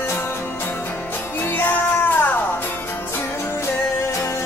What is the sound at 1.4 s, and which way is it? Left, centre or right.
Music, left.